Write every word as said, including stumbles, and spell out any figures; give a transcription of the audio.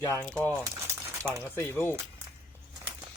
ยางก็ ฝั่งละสี่ลูก